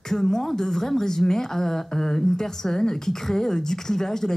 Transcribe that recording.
Que moi, on devrait me résumer à une personne qui crée du clivage, de la